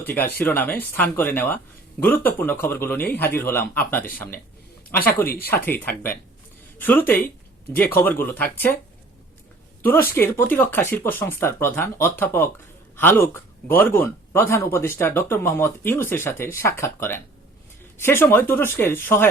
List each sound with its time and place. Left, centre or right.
0.0 s speech: centre
5.2 s speech: left
5.5 s speech: centre
10.1 s speech: centre